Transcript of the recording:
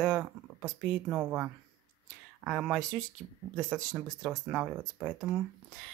Поспеет новая. А масюськи достаточно быстро восстанавливаются, поэтому.